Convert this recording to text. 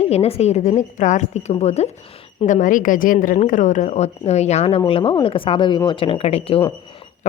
என்ன செய்கிறதுன்னு பிரார்த்திக்கும்போது இந்த மாதிரி கஜேந்திரனுங்கிற ஒரு யானை மூலமாக உனக்கு சாப விமோச்சனம் கிடைக்கும்.